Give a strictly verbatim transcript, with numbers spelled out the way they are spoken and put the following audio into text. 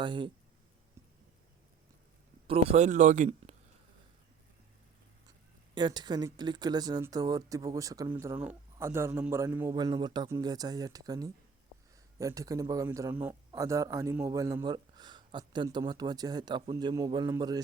आहे. Profile log in या ठिकाणी क्लिक केल्याच्या नंतर वरती बघू शकाल मित्रांनो, आधार नंबर आणि मोबाईल नंबर टाकून घ्यायचा आहे या ठिकाणी. या ठिकाणी बघा मित्रांनो, आधार आणि मोबाईल नंबर अत्यंत महत्त्वाचे आहेत. आपण जे मोबाईल नंबर.